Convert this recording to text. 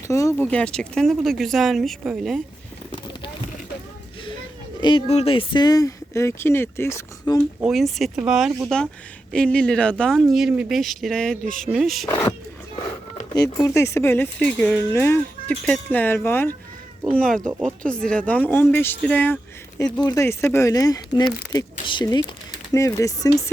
Bu gerçekten de bu da güzelmiş böyle. Evet, burada ise Kinetics kum oyun seti var. Bu da 50 liradan 25 liraya düşmüş. Evet, burada ise böyle figürlü pipetler var. Bunlar da 30 liradan 15 liraya. Evet, burada ise böyle tek kişilik nevresim.